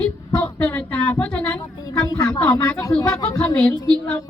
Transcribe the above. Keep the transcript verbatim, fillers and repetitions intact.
โต๊ะเจรจา เพราะฉะนั้นคำถามต่อมาก็คือว่าก็เขมรยิงเรา